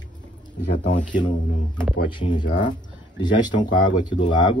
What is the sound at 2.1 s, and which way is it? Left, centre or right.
Speech, left.